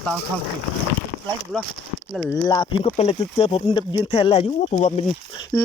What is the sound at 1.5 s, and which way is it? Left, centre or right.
Speech, centre.